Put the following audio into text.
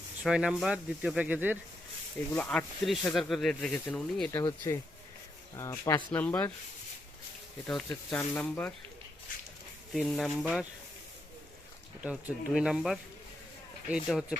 6 number দ্বিতীয় প্যাকেজের, এগুলো 38,000 করে রেট রেখেছেন উনি। এটা হচ্ছে 5 নাম্বার, এটা হচ্ছে 4 নাম্বার, 3 নাম্বার, এটা হচ্ছে 2 নাম্বার, এইটা হচ্ছে।